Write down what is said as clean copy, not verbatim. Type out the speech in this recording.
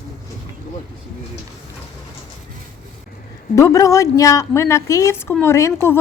Доброго дня! Ми на київському ринку.